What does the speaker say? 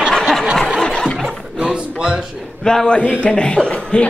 No splashing. That way he can.